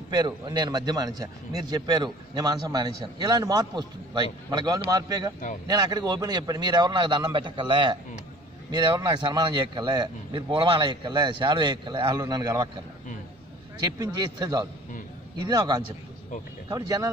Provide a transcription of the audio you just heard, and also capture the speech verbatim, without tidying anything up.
చెప్పారు నేను మద్యం మానేశాను, మీరు చెప్పారు నేను మాంసం మానేశాను, ఇలాంటి మార్పు వస్తుంది. రైట్, మనకు కావాల్సింది మార్పేగా. నేను అక్కడికి ఓపెన్గా చెప్పాను, మీరు ఎవరు నాకు దండం పెట్టక్కర్లే, మీరు ఎవరు నాకు సన్మానం చేయక్కర్లే, మీరు పూలమాల వేయక్కర్లే, శాలువ వేయక్కర్లే, వాళ్ళు నన్ను గలవక్కర్లే, చెప్పింది చేస్తే చాలు. ఇది నా కాన్సెప్ట్. కాబట్టి జనాలు.